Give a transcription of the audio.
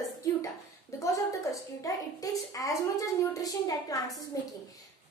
Cuscuta. Because of the cuscuta, it takes as much as nutrition that plants is making.